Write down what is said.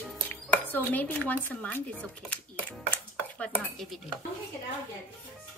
So maybe once a month it's okay to eat, but not every day. Don't take it out yet because.